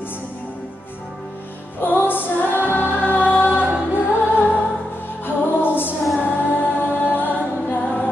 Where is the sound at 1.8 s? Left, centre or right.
Left.